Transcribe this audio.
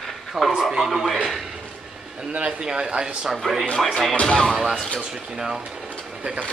Call this baby. And then I think I just start waiting because I want to get my last kill streak, you know. I pick up.